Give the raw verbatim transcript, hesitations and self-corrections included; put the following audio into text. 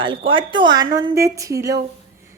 কত আনন্দে ছিল।